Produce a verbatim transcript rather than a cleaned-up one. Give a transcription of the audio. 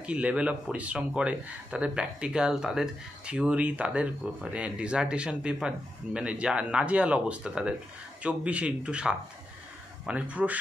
কি level of পরিশ্রম করে, তাদের প্র্যাকটিক্যাল, তাদের থিওরি, তাদের মানে ডিজার্টেশন পেপার, মানে যা নাজেহাল অবস্থা তাদের, চব্বিশ ইন্টু সাত, মানে পুরো।